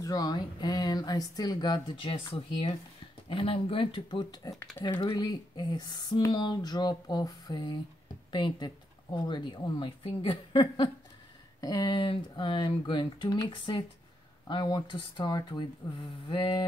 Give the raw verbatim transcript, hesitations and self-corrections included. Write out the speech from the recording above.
Dry, and I still got the gesso here, and I'm going to put a, a really a small drop of uh, paint that already on my finger and I'm going to mix it. I want to start with very